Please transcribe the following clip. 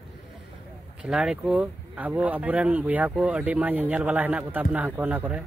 ᱠᱷᱤᱞᱟᱲᱤ ᱠᱚ ᱟᱵᱚᱨᱮᱱ ᱵᱚᱭᱦᱟ ᱠᱚ ᱟᱹᱰᱤ ᱢᱟ ᱧᱮᱧᱮᱞ ᱵᱟᱞᱟ ᱦᱮᱱᱟᱜ ᱠᱚ ᱛᱟᱵᱚᱱᱟ ᱦᱟᱱᱠᱩ ᱦᱟᱱᱟ ᱠᱚᱨᱮ᱾